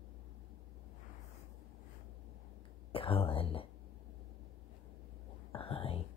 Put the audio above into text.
Cullen. I.